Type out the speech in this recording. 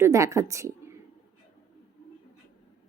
একটু দেখাচ্ছি।